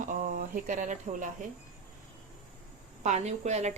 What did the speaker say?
हे करायला ठेवलं आहे, पाणी उकळायला.